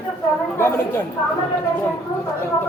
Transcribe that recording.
గమనించండి.